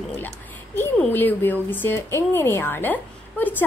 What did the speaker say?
മൂല. ഈ മൂല ഉപയോഗിച്ച് എങ്ങനെയാണ് ഒരു